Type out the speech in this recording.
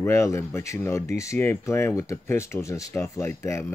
Railing, but you know, DC ain't playing with the pistols and stuff like that, man.